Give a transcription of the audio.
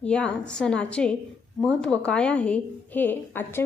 या सणाचे महत्त्व काय आहे हे आजच्या.